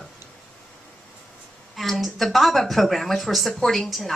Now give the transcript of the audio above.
And the BABA program, which we're supporting tonight.